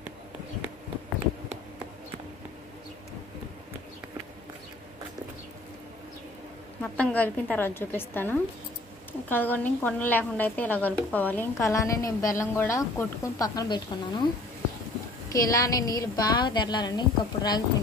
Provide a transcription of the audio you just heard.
మొత్తం కలిపిన తర్వాత చూపిస్తాను. ఇంకా అదిగోండి, కొండలు లేకుండా అయితే ఇలా కలుపుకోవాలి. ఇంకా అలానే నేను బెల్లం కూడా కొట్టుకుని పక్కన పెట్టుకున్నాను. ఇలానే నీళ్ళు బాగా తెరలాలండి. ఇంకప్పుడు రాగి పిండి.